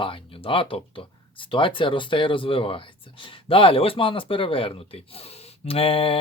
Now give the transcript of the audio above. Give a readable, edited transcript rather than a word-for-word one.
Да? Тобто ситуація росте і розвивається. Далі, ось Манас перевернутий.